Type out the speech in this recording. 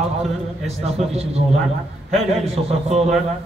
Halkın, esnafın içinde olan, her gün sokakta olan,